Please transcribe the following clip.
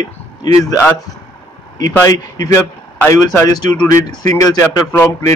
It is if you have, I will suggest you to read single chapter from.